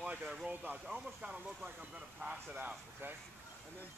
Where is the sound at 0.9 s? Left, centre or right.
Centre.